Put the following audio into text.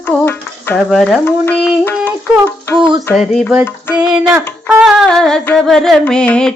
సబరముని కొప్పు సరివచ్చేన ఆ సబరమే.